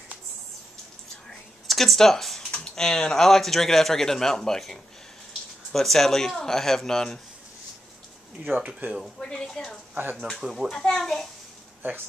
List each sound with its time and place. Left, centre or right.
1.7 s speech: centre
8.5 s speech: right
9.2 s speech: centre